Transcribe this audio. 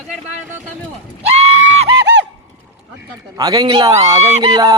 ಆಗಂಗಿಲ್ಲ, ಆಗಂಗಿಲ್ಲ.